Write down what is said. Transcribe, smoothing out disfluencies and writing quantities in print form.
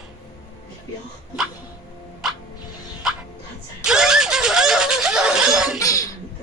你不要恨我，他再。我会。